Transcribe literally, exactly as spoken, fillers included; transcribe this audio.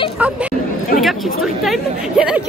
Ah merde. Les gars, petite story time, il y en a qui